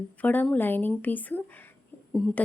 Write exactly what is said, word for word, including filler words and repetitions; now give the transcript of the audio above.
ఇవ్వడం లైనింగ్ పీసు ఇంత.